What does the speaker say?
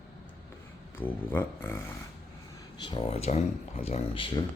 부부가 샤워장, 화장실.